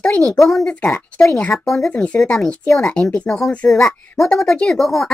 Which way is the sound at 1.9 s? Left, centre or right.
Centre.